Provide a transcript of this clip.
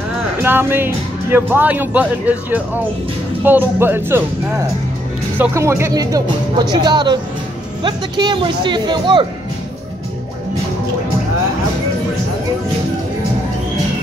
You know what I mean? Your volume button is your photo button too. So come on, get me a good one. But you gotta lift the camera and see if it works. I'm getting you.